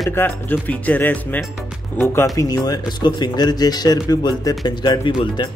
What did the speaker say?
का जो फीचर है इसमें वो काफ़ी न्यू है। इसको फिंगर जेस्चर भी बोलते हैं, पिंच गार्ड भी बोलते हैं।